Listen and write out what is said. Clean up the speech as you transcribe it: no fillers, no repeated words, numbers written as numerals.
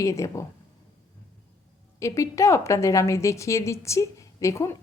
দেব। এপিঠটাও আপনাদের আমি দেখিয়ে দিচ্ছি। দেখুন।